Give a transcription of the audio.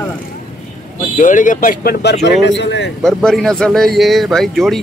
जोड़ी के 55 बर्बरी नस्ल है। बर्बरी नस्ल है ये भाई जोड़ी।